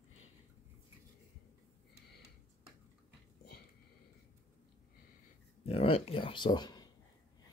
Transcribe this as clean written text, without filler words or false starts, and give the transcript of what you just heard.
Yeah, right. Yeah, so.